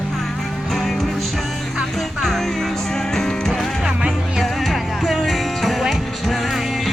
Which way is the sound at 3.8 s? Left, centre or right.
Centre.